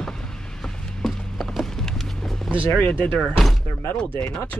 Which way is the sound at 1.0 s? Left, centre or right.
Centre.